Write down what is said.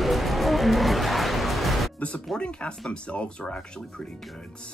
The supporting cast themselves are actually pretty good.